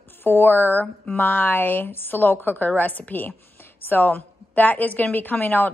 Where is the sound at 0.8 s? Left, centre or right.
Left.